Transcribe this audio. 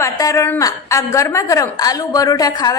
વાતાવરણમાં આ ગરમા ગરમ આલુ પરોઠા ખાવા.